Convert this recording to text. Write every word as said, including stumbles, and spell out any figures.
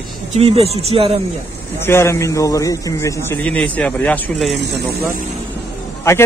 Ikki ming besh, uch yarimga. Uch yarim ming dollarga ikki ming beshinchi yilgi Nexia bir. Yaxshi kunlarga minsin, do'stlar. Aka.